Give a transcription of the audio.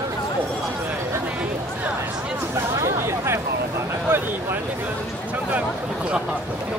也太好了吧！难怪你玩那个枪战不准。